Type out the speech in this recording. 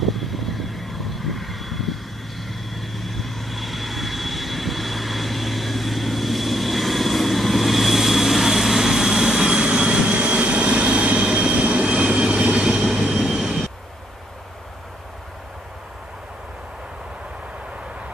(no speech)